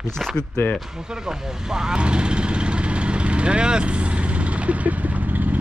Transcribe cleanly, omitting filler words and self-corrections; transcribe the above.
道作って。もうそれかもうバーッ。やります。